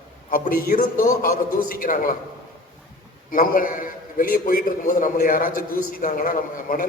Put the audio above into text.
அப்படி இருந்தும் அவரை தூசிக்கிறாங்களாம். நம்ம வெளியே போயிட்டு இருக்கும்போது நம்மளை யாராச்சும் தூசித்தாங்கன்னா நம்ம மன